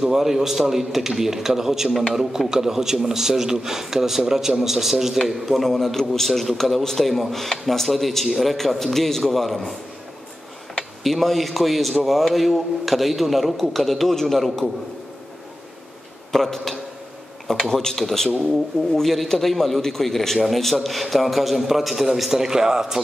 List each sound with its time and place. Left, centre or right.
0.0 s a man's voice: centre
1.9 s a man's voice: centre
2.1 s a man's voice: centre
5.7 s a man's voice: centre
11.1 s speech: centre
16.3 s a man's voice: centre
17.9 s a man's voice: centre